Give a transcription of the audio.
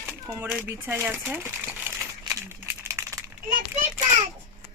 কোমরের বিছাই আছে।